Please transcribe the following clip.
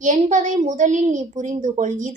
என்பதை முதலில் நீ புரிந்து கொள்.